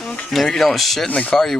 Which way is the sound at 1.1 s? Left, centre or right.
Left.